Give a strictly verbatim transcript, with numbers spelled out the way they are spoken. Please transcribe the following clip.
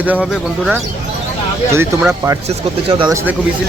হবে বন্ধুরা, যদি তোমরা পারচেস করতে চাও দাদার সাথে খুব ইজিলি।